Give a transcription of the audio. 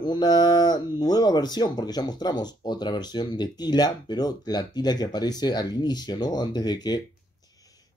Una nueva versión, porque ya mostramos otra versión de Teela, pero la Teela que aparece al inicio, ¿no? Antes de que